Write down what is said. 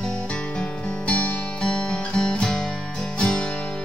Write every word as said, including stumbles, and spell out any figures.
(no speech)